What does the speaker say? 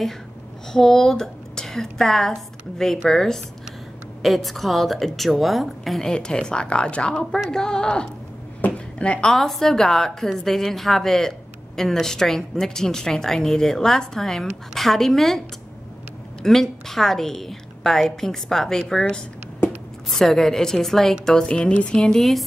Hold Fast Vapors. It's called Joa, and it tastes like a jawbreaker. And I also got, because they didn't have it in the strength, nicotine strength I needed last time, Patty Mint, Mint Patty by Pink Spot Vapors. So good. It tastes like those Andes candies.